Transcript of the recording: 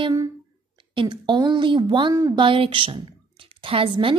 In only one direction. It has many.